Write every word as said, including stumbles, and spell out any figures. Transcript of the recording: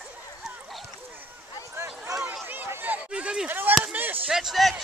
Come here. Catch that.